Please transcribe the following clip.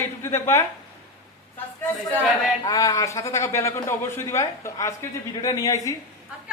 ইউটিউবটি দেখবা আর সাথে থাকা বেল আইকনটা অবশ্যই দিবা। তো আজকের যে ভিডিওটা নিয়ে আইছি।